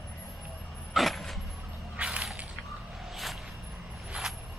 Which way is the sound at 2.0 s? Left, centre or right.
Centre.